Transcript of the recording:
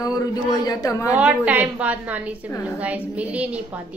बहुत टाइम बाद नानी से मिलूंगा, इस मिल ही नहीं पाती।